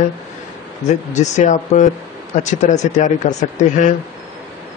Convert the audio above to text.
जिससे आप अच्छी तरह से तैयारी कर सकते हैं।